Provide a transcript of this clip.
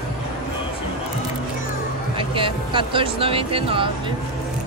Aqui é 14,99.